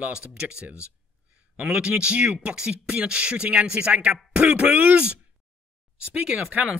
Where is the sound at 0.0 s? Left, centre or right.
Centre.